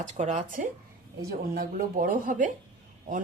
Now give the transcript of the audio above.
কাজ করা আছে। এই যে ওড়নাগুলো বড় হবে।